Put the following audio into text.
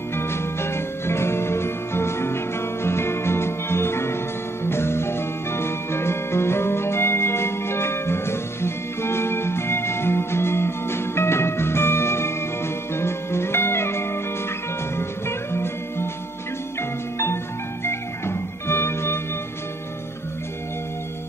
(no speech)